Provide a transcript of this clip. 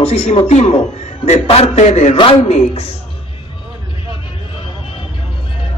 Famosísimo Timbo, de parte de Raymix.